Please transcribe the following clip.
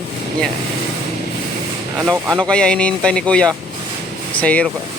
Yeah. Ano kaya hinihintay ni Kuya? Sa hero.